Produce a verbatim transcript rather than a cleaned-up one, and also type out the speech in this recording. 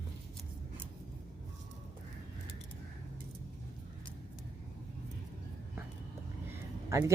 আজকে।